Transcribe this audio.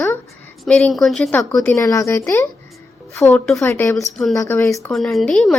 మీరు ఇంకొంచెం తక్కువ తినేలాగైతే 4 to 5 table spoon దాకా వేసుకోండి.